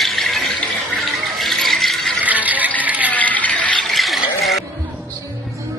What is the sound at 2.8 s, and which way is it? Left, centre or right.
Rattle, right.